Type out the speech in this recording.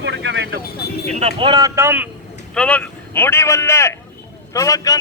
கொடுக்க வேண்டும். இந்த போராட்டம் முடிவல்ல, துவக்கம்.